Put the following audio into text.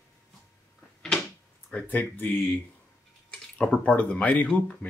I take the upper part of the Mighty Hoop.